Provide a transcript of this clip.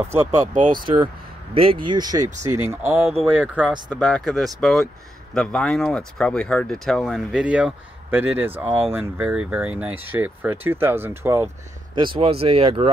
A flip-up bolster, big U-shaped seating all the way across the back of this boat. The vinyl, it's probably hard to tell in video, but it is all in very, very nice shape for a 2012. This was a garage.